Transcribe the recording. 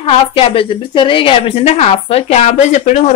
Half cabbage ഉണ്ട്, ചെറിയ ക്യാബേജിന്റെ half. Cabbage എപ്പോഴും.